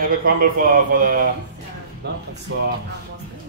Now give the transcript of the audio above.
Have a crumble for the. No, that's.